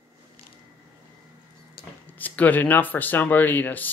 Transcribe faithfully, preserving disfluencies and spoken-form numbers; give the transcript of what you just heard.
It's good enough for somebody to